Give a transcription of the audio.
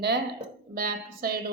Back side.